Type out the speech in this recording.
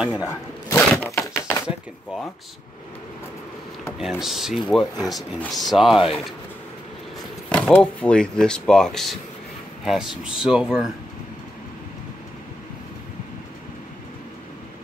I'm gonna open up the second box and see what is inside. Hopefully this box has some silver.